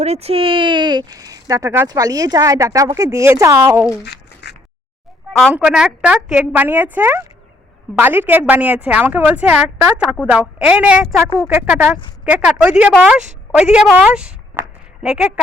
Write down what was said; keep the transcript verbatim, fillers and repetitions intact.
ধরেছে, ডাটা গাছ পালিয়ে যায়, ডাটা আমাকে দিয়ে যাও। অঙ্কনা একটা কেক বানিয়েছে, বালির কেক বানিয়েছে। আমাকে বলছে একটা চাকু দাও। এই নে চাকু, কেক কাটার, কেক কাট। ওইদিকে বস, ওইদিকে বস, নে কেক।